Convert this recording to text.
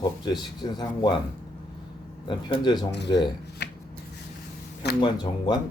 겁재, 식신, 상관, 그다음 편재, 정재, 편관, 정관,